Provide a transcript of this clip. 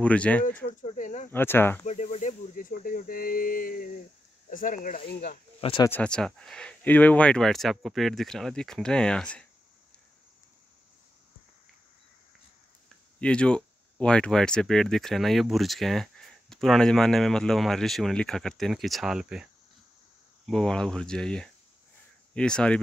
बुर्ज हैं। छोटे छोटे ना। अच्छा, बड़े बड़े बुर्ज, छोटे छोटे सरंगड़ा इंगा। अच्छा अच्छा अच्छा, ये जो वाइट वाइट से आपको पेड़ दिख रहे हैं, दिख रहे हैं यहाँ से, ये जो वाइट वाइट से पेड़ दिख रहे हैं ना, ये बुर्ज के हैं। पुराने ज़माने में मतलब हमारे ऋषि मुनि लिखा करते हैं इनकी छाल पे, वो वाला बुर्ज है ये। सारी।